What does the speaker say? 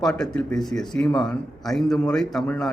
ஆர்ப்பாட்டத்தில் பேசிய சீமான், 5 முறை தமிழ்நாட்டின்.